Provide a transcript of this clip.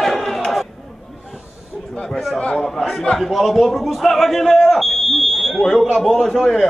Jogou essa bola pra cima, que bola boa pro Gustavo Aguilera. Correu pra bola, Joel.